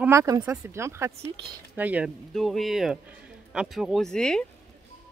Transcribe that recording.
Format comme ça, c'est bien pratique. Là, il y a doré, un peu rosé.